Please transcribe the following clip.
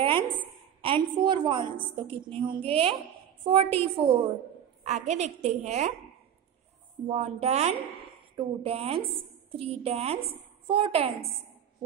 Tens and 4 ones, तो कितने होंगे? 44। आगे देखते हैं, 1 10, 2 tens, 3 tens, 4 tens.